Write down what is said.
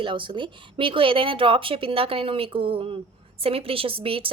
ఇలా వస్తుంది. మీకు ఏదైనా డ్రాప్ షేప్, ఇందాక నేను మీకు semi precious beads.